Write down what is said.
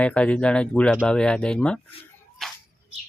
એકાદી દાણા જ ગુલાબ આવે આ દાળમાં.